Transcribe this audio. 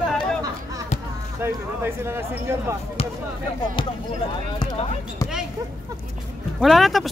Tayo sila na senior ba? Wala na, tapos.